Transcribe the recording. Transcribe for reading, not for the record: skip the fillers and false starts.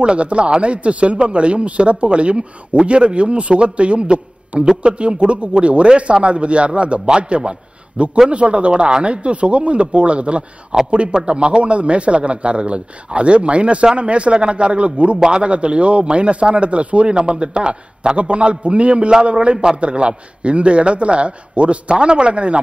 உலகத்தில் அனைத்து செல்வங்களையும் சிறப்புகளையும் உயர்வையும் சுகத்தையும் துக்கத்தையும் கொடுக்கக்கூடிய ஒரே ஸ்தானாதிபதி யாருன்னா அந்த பாக்கியவான். துக்கம்னு சொல்றதை விட அனைத்து சுகமும் இந்த பூவுலகத்தில். அப்படிப்பட்ட மக உன்னத மேசலக்கணக்காரர்களுக்கு, அதே மைனஸான மேசலக்கணக்காரர்களுக்கு குரு பாதகத்திலேயோ மைனஸான இடத்துல சூரியன் அமர்ந்துட்டா தகப்பனால் புண்ணியம் இல்லாதவர்களையும் பார்த்திருக்கலாம். இந்த இடத்துல ஒரு ஸ்தான பலங்களை நாம்